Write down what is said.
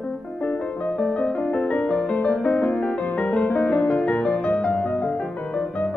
(no speech)